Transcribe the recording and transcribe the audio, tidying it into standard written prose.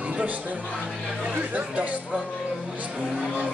Still, the dust runs.